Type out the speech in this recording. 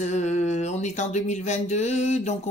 On est en 2022, donc.